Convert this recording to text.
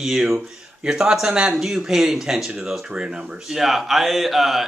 Your thoughts on that, and do you pay any attention to those career numbers? Yeah, I